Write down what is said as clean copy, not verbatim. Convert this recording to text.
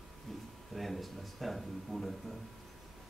Rendesmästä täytyy kuunnella.